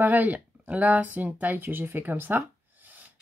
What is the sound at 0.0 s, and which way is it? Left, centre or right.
Speech, right.